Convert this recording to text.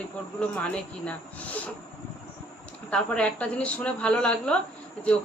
রিপোর্টগুলো মানে কি না। তারপরে একটা জিনিস শুনে ভালো লাগলো যে।